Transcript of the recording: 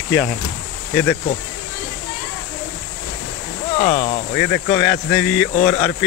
किया है। ये देखो, वाह, ये देखो वैष्णवी और अर्पित।